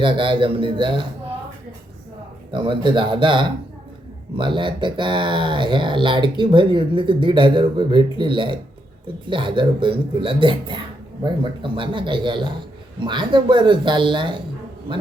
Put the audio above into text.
का काय जमिनीचा? तर म्हणते, दादा, मला तर का ह्या लाडकी बहीण योजनेचे 1,500 रुपये भेटलेले आहेत, त्यातले 1000 रुपये मी तुला देता. बाई म्हटलं, मला कशाला, माझं बरं चाललं आहे.